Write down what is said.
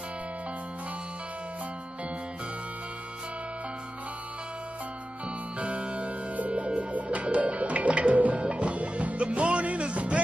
The morning is